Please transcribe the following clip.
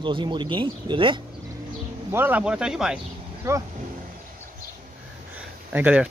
Anzolzinho moriguinho, beleza? Bora lá, bora atrás demais. Fechou? Aí, galera,